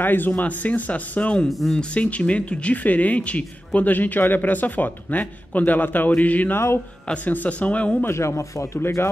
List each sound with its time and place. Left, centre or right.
0.0 s speech: left
1.6 s speech: centre
2.0 s speech: left
6.5 s a man's voice: left
7.2 s speech: left
8.1 s speech: left